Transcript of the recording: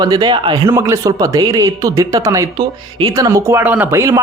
ಬಂದಿದೆ. ಆ ಹೆಣ್ಮಗಳಿಗೆ ಸ್ವಲ್ಪ ಧೈರ್ಯ ಇತ್ತು, ದಿಟ್ಟತನ ಇತ್ತು. ಈತನ ಮುಖವಾಡವನ್ನು ಬಯಲು.